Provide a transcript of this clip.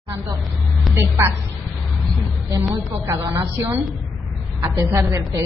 Despacio, de muy poca donación, a pesar del pedido.